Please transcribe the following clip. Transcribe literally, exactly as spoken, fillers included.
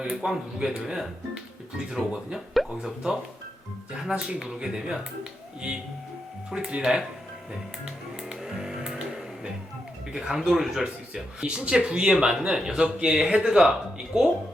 이렇게 꽉 누르게 되면 불이 들어오거든요. 거기서부터 이제 하나씩 누르게 되면 이 소리 들리나요? 네. 네. 이렇게 강도를 조절할 수 있어요. 이 신체 부위에 맞는 여섯 개의 헤드가 있고.